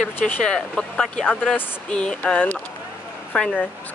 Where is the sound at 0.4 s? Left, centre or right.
Centre.